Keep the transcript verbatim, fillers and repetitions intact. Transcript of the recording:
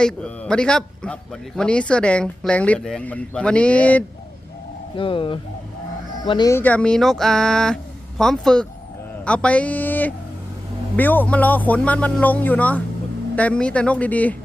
สวัสดีครับ ครับสวัสดีครับ วันนี้เสื้อแดงแรงฤทธิ์ แดงมัน วันนี้เออวันนี้จะมีนกอาพร้อมฝึก เออ เอาไปบิ้วมันรอขนมันมันลงอยู่เนาะแต่มีแต่นกดี